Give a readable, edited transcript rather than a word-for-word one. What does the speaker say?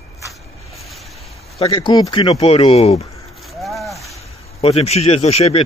Take kupki no porōb. Potym przidziesz do siebie,